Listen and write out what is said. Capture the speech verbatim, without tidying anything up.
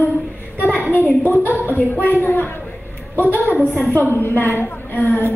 Các bạn nghe đến Botox có thấy quen không ạ? Botox là một sản phẩm mà uh,